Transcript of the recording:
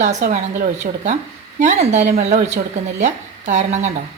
ഗ്ലാസ്സോ വേണമെങ്കിൽ ഒഴിച്ചു കൊടുക്കാം. ഞാൻ എന്തായാലും വെള്ളം ഒഴിച്ചു കൊടുക്കുന്നില്ല. കാരണം കണ്ടോ,